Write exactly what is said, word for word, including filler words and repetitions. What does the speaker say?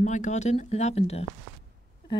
My garden, lavender.